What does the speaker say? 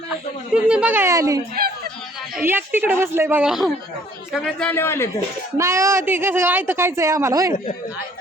तीच मी बघाय आली. एक तिकडे बसलंय बघा. सगळे झाले वाले तर. नाही हो, ते कसं आयतं खायचंय आम्हाला होय.